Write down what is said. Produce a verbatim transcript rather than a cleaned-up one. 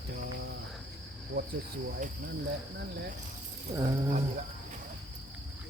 จ้า ปวดสวยๆนั่นแหละ นั่นแหละ เออ ผ่านอยู่แล้ว